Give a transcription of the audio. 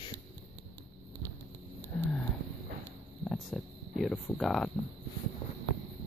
That's a beautiful garden.